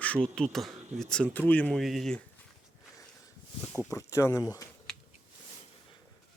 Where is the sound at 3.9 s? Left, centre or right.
Left.